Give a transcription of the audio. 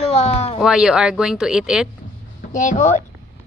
Why you are going to eat it? Yeah, go.